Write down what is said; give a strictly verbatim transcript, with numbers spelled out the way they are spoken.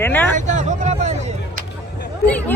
એને. છોકરા પાસે છે.